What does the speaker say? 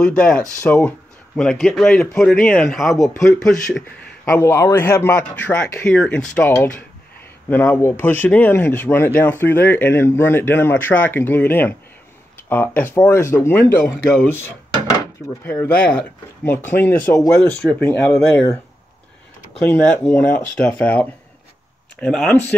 That. So when I get ready to put it in, I will push it. I will already have my track here installed. Then I will push it in and just run it down through there and then run it down in my track and glue it in. As far as the window goes, to repair that, I'm going to clean this old weather stripping out of there, clean that worn out stuff out. And I'm